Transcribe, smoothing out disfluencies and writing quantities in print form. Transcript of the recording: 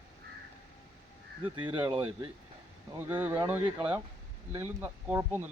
ഇത് തീരെ ഇളവായിപ്പോയി. നമുക്ക് വേണമെങ്കിൽ കളയാം, ഇല്ലെങ്കിലും കുഴപ്പമൊന്നുമില്ല.